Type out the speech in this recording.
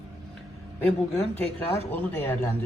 Ve bugün tekrar onu değerlendiriyorum.